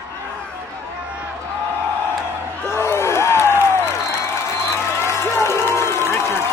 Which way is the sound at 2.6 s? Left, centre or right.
Left.